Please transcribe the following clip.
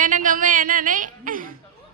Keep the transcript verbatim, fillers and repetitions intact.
એને ગમે એને નહીં.